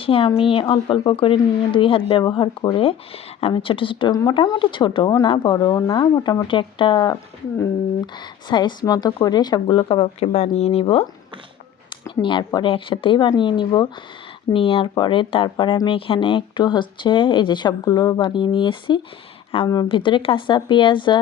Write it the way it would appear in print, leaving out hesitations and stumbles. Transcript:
আমি অল্প অল্প করে নিয়ে দুই হাত ব্যবহার করে আমি ছোট ছোট, মোটামুটি ছোটও না বড়ও না, মোটামুটি একটা সাইজ মতো করে সবগুলো কাবাবকে বানিয়ে নিব। নেওয়ার পরে একসাথেই বানিয়ে নিব। নেওয়ার পরে তারপরে আমি এখানে একটু হচ্ছে এই যে সবগুলো বানিয়ে নিয়েছি। আমার ভিতরে কাঁচা পেঁয়াজ।